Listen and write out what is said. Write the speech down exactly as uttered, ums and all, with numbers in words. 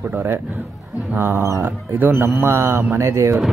ಬಿಟ್ಟವ್ರೆ. ಇದು ನಮ್ಮ ಮನೆ ದೇವರು.